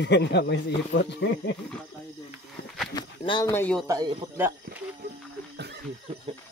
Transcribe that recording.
Na may sipot. Na may yuta ipot da.